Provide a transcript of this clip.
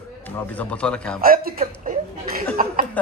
ما بيظبطها لك يا عم. أيوه بتتكلم.